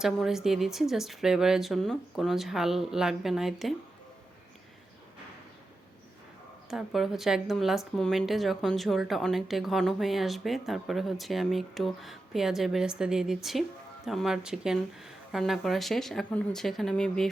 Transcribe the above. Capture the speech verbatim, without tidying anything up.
কাঁচামরিচ দিয়ে দিচ্ছি জাস্ট ফ্লেভারের জন্য, কোনো ঝাল লাগবে না এতে। তারপরে হচ্ছে একদম লাস্ট মোমেন্টে যখন ঝোলটা অনেকটাই ঘন হয়ে আসবে, তারপরে হচ্ছে আমি একটু পেঁয়াজের বেরেস্তা দিয়ে দিচ্ছি। তো আমার চিকেন রান্না করা শেষ। এখন হচ্ছে এখানে আমি বিফ।